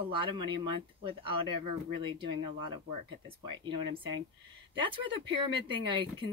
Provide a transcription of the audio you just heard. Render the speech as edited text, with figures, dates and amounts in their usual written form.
A lot of money a month without ever really doing a lot of work at this point. You know what I'm saying? That's where the pyramid thing I can